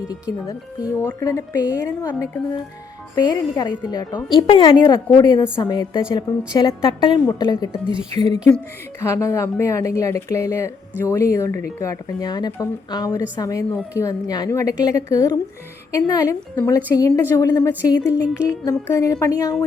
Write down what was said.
ഇരിക്കുന്നത്. ഈ ഓർക്കിഡിന്റെ പേരെന്ന് പറഞ്ഞേക്കുന്നത് പേരെനിക്കറിയത്തില്ല കേട്ടോ. ഇപ്പം ഞാൻ ഈ റെക്കോർഡ് ചെയ്യുന്ന സമയത്ത് ചിലപ്പം ചില തട്ടലും മുട്ടലും കിട്ടുന്നിരിക്കുമായിരിക്കും. കാരണം അത് അമ്മയാണെങ്കിൽ അടുക്കളയിൽ ജോലി ചെയ്തുകൊണ്ടിരിക്കുക കേട്ടോ. അപ്പം ഞാനപ്പം ആ ഒരു സമയം നോക്കി വന്ന് ഞാനും അടുക്കളയിലൊക്കെ കയറും. എന്നാലും നമ്മൾ ചെയ്യേണ്ട ജോലി നമ്മൾ ചെയ്തില്ലെങ്കിൽ നമുക്ക് അതിനൊരു പണിയാവുമല്ലോ.